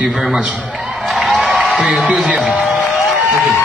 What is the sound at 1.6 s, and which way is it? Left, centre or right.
Music, centre.